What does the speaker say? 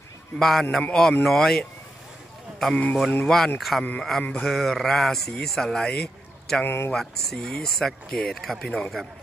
บ้านน้ำอ้อมน้อย ตำบลว่านคำอำเภอราศีสไลยจังหวัดศรีสะเกษครับพี่น้องครับ